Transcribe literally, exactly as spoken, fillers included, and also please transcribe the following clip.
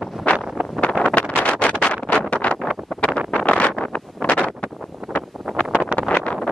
(no speech)